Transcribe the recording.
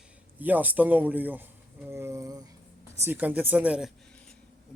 Я встановлюю ці кондиціонери.